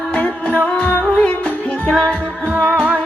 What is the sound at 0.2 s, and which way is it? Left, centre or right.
Music, left.